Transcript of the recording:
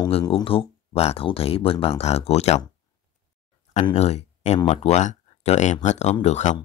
Ngưng uống thuốc và thủ thỉ bên bàn thờ của chồng. Anh ơi, em mệt quá, cho em hết ốm được không?